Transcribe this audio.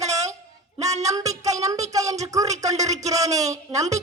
நான் நம்பிக்கை நம்பிக்கை என்று கூறிக்கொண்டிருக்கிறேனே, நம்பிக்கை.